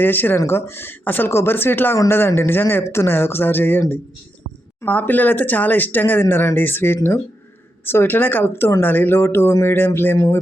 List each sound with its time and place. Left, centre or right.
0.0 s speech: left